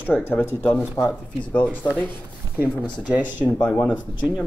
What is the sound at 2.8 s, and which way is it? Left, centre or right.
Speech, centre.